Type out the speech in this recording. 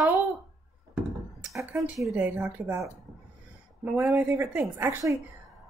I've come to you today to talk about one of my favorite things. Actually,